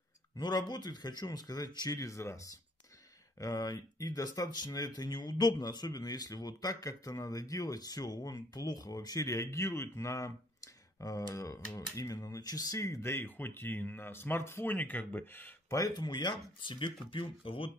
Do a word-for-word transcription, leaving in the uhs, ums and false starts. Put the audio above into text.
Но работает, хочу вам сказать, через раз. И достаточно это неудобно, особенно если вот так как-то надо делать. Все, он плохо вообще реагирует на именно на часы, да и хоть и на смартфоне как бы. Поэтому я себе купил вот.